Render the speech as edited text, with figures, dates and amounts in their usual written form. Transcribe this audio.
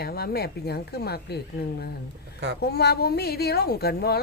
ว่าแม่เป็นหยังคือมักเลขหนึ่งมาหั่น ครับ ผมว่าบ่มีที่ลงกันบ่